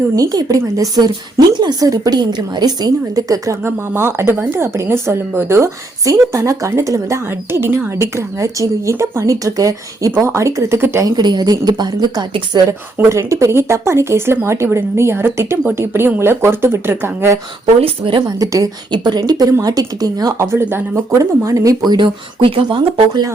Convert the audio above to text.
நீங்க எப்படி வந்த சார், நீங்களா சார் இப்படிங்கிற மாதிரி சீனு வந்து கேக்குறாங்க. மாமா அது வந்து அப்படின்னு சொல்லும்போது சீனு தானா கண்ணத்துல வந்து அடிடின்னு அடிக்கிறாங்க. சீனு என்ன பண்ணிட்டு இருக்க, இப்போ அடிக்கிறதுக்கு டைம் கிடையாது. இங்க பாருங்க கார்த்திக் சார், உங்க ரெண்டு பேரையும் தப்பான கேஸ்ல மாட்டி விடணும்னு யாரோ திட்டம் போட்டு இப்படி உங்களை கொறுத்து விட்டுருக்காங்க. போலீஸ் வேற வந்துட்டு இப்ப ரெண்டு பேரும் மாட்டிக்கிட்டீங்க, அவ்வளவுதான், நம்ம குடும்ப மானமே போயிடும், குயிக்கா வாங்க போகலாம்.